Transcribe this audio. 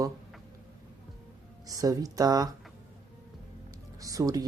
Savita, Surya.